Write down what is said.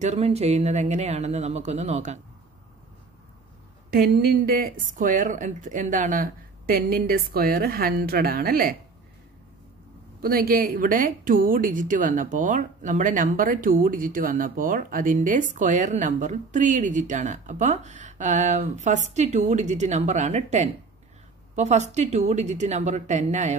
Determine ചെയ്യുന്നത് എങ്ങനെയാണെന്ന് നമുക്കൊന്ന് നോക്കാം. 10-ന്റെ സ്ക്വയർ എന്താണ്? 10-ന്റെ സ്ക്വയർ 100 ആണല്ലേ? അപ്പോൾ നോക്കിയേ, ഇവിടെ 2 ഡിജിറ്റ് വന്നപ്പോൾ, നമ്മുടെ നമ്പർ 2 ഡിജിറ്റ് വന്നപ്പോൾ അതിന്റെ square number 3 digit ആണ്. അപ്പോൾ ഫസ്റ്റ് 2 ഡിജിറ്റ് നമ്പറാണ് 10. അപ്പോൾ first 2 digit number 10 ആയ.